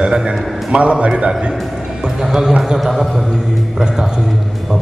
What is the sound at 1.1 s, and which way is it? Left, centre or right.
Music, right.